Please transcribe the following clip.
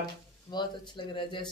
बहुत अच्छा लग रहा है। जय।